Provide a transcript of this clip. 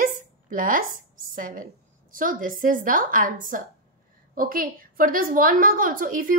Plus 7. So this is the answer. Okay, for this 1 mark also, if you